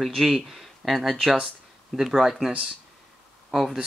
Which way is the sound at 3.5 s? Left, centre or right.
Centre.